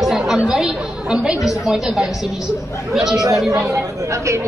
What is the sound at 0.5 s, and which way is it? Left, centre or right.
A woman's voice, centre.